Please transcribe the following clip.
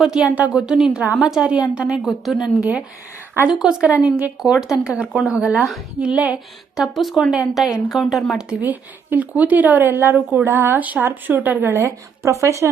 ಅಂತ ಗೊತ್ತು, ನೀನು ರಾಮಾಚಾರಿ ಅಂತಲೇ ಗೊತ್ತು ನನಗೆ. ಅದಕ್ಕೋಸ್ಕರ ನಿನಗೆ ಕೋರ್ಟ್ ತನಕ ಕರ್ಕೊಂಡು ಹೋಗಲ್ಲ, ಇಲ್ಲೇ ತಪ್ಪಿಸ್ಕೊಂಡೆ ಅಂತ ಎನ್ಕೌಂಟರ್ ಮಾಡ್ತೀವಿ. ಇಲ್ಲಿ ಕೂತಿರೋರೆಲ್ಲರೂ ಕೂಡ ಶಾರ್ಪ್ ಶೂಟರ್ಗಳೇ, ಪ್ರೊಫೆಷನ್.